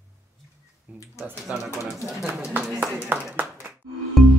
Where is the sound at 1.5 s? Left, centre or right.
Centre.